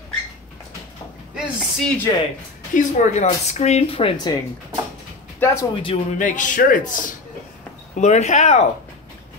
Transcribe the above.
This is CJ. He's working on screen printing. That's what we do when we make shirts. Learn how.